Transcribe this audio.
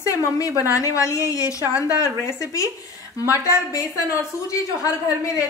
से मम्मी बनाने वाली है ये शानदार रेसिपी मटर, बेसन और सूजी जो हर घर में रहती।